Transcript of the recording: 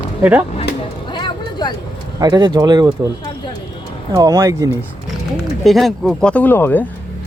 এটা? হ্যাঁ, ওগুলো জলে। আর এটা হচ্ছে জলের বোতল, অমায়িক জিনিস। এখানে কতগুলো হবে?